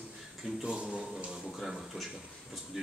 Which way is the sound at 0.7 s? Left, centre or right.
Centre.